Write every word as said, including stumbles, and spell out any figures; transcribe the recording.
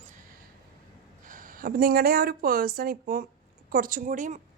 അപ്പം നിങ്ങളുടെ ആ ഒരു പേഴ്സൺ ഇപ്പോൾ കുറച്ചും കൂടിയും.